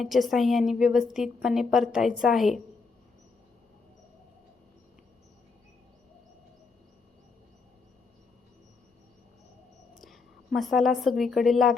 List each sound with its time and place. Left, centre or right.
0.0 s a woman's voice: centre
10.0 s a woman's voice: centre